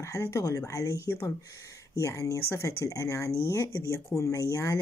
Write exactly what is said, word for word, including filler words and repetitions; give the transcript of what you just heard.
المرحلة تغلب عليه ضمن يعني صفة الأنانية، إذ يكون ميالا.